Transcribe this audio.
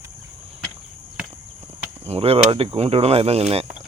முருகர் வாட்டி கும்பிட்டு விடணும், இதுதான் சொன்னேன்.